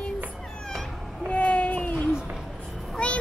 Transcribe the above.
Yay!